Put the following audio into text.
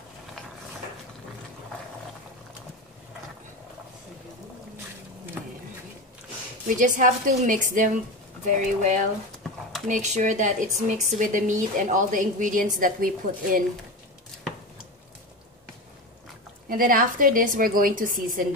We just have to mix them very well. Make sure that it's mixed with the meat and all the ingredients that we put in. And then after this, we're going to season.